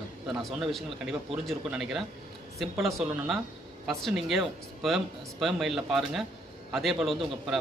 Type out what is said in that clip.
இப்போ நான் சொன்ன விஷயங்கள் கண்டிப்பாக புரிஞ்சிருக்கும்னு நினைக்கிறேன். சிம்பிளாக சொல்லணும்னா ஃபஸ்ட்டு நீங்கள் ஸ்பெர்ம் மெயிலில் பாருங்கள். அதே போல் வந்து உங்கள்